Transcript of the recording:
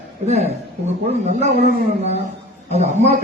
என்ன உங்க குழந்தை நல்லா வளரணும்னா அது அம்மா.